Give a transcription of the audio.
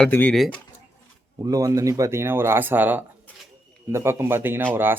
காலத்து வீடு. உள்ளே வந்து பார்த்தீங்கன்னா ஒரு ஆசாரம், இந்த பக்கம் பார்த்தீங்கன்னா ஒரு.